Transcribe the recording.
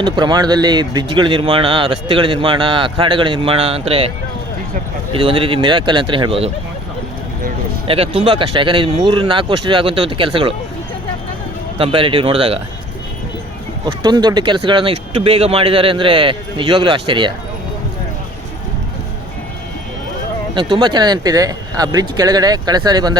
ಒಂದು ಪ್ರಮಾಣದಲ್ಲಿ ಬ್ರಿಡ್ಜ್ಗಳ ನಿರ್ಮಾಣ, ರಸ್ತೆಗಳ ನಿರ್ಮಾಣ, ಅಖಾಡಗಳ ನಿರ್ಮಾಣ ಅಂದರೆ ಇದು ಒಂದು ರೀತಿ ಮಿರಾಕಲ್ ಅಂತಲೇ ಹೇಳ್ಬೋದು. ಯಾಕಂದ್ರೆ ತುಂಬ ಕಷ್ಟ. ಯಾಕಂದರೆ ಇದು 3-4 ವರ್ಷದಲ್ಲಿ ಆಗುವಂಥ ಒಂದು ಕೆಲಸಗಳು ಕಂಪ್ಯಾರಿಟಿವ್ ನೋಡಿದಾಗ. ಅಷ್ಟೊಂದು ದೊಡ್ಡ ಕೆಲಸಗಳನ್ನು ಇಷ್ಟು ಬೇಗ ಮಾಡಿದ್ದಾರೆ ಅಂದರೆ ನಿಜವಾಗ್ಲೂ ಆಶ್ಚರ್ಯ. ನಂಗೆ ತುಂಬ ಚೆನ್ನಾಗಿ ನೆನಪಿದೆ, ಆ ಬ್ರಿಡ್ಜ್ ಕೆಳಗಡೆ ಕಳಸಾಲಿ ಬಂದ.